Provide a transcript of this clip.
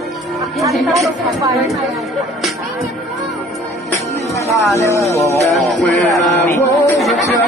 Back when I was a